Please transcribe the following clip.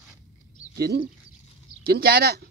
Chín trái đó.